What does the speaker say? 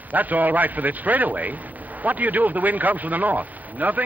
That's all right for the straightaway. What do you do if the wind comes from the north? Nothing.